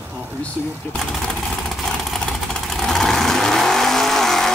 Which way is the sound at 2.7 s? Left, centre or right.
Centre.